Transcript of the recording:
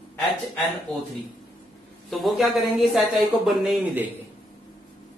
HNO3, तो वो क्या करेंगे, इस HI को बनने ही नहीं देंगे।